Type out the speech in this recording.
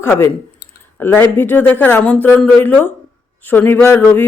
খাবেন। Live video দেখার আমন্ত্রণ রইল শনিবার, রবিবার।